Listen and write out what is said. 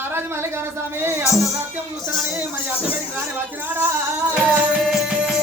రాజు మల్లికార్జున స్వామి అర్థ సత్యం చూస్తానని మరి అర్థ రాని వచ్చినాడా?